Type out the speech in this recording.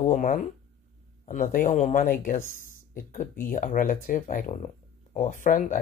Woman, another young woman, I guess it could be a relative, I don't know, or a friend, I